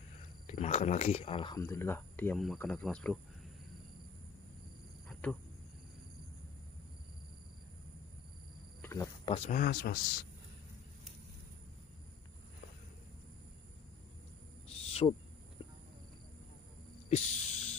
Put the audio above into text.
Dimakan lagi, alhamdulillah dia memakan lagi Mas Bro. Aduh, dilepas Mas. Sut. Is.